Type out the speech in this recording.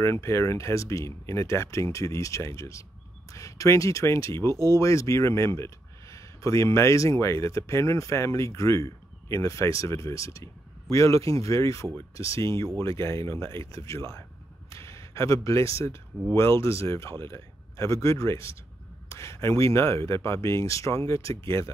And parent has been in adapting to these changes. 2020 will always be remembered for the amazing way that the Penryn family grew in the face of adversity. We are looking very forward to seeing you all again on the 8th of July. Have a blessed, well-deserved holiday. Have a good rest. And we know that by being stronger together,